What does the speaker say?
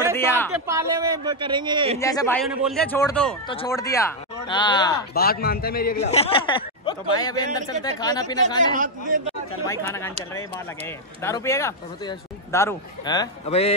दिया। के पाले में करेंगे। इन जैसे भाइयों ने बोल दिया छोड़ दो तो छोड़ दिया। हाँ। बात मानता है मेरी अगला। तो भाई अभी अंदर चलते हैं खाना पीना खाने। चल भाई खाना खाने चल रहे हैं, बाहर लगे। दारू पिएगा? दारू है? अबे।